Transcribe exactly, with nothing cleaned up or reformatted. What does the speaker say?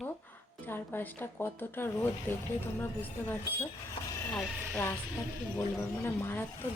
চারপাশটা কতটা রোদ দেখলেই তোমরা বুঝতে পারছো। আর রাস্তা কি বলবো, মানে মারাত্মক।